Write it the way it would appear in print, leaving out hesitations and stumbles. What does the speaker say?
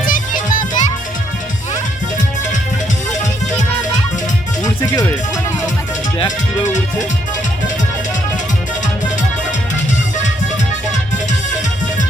উড়ছে কিভাবে দেখ, কিভাবে উড়ছে।